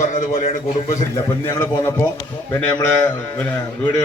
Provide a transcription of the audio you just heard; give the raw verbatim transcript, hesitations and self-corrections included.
പറഞ്ഞതുപോലെയാണ് കുടുംബശ്രീ. അപ്പൊ ഇന്ന് ഞങ്ങൾ പോന്നപ്പോ പിന്നെ നമ്മളെ പിന്നെ വീട്.